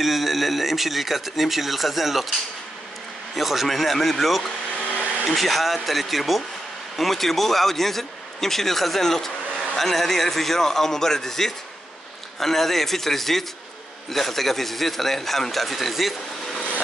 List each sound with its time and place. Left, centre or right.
0.0 s speech: centre
3.3 s speech: centre
4.7 s vacuum cleaner: left
5.2 s a man's voice: centre